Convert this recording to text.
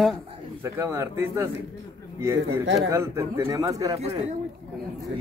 Sacaban artistas y el chacal tenía máscara, pues.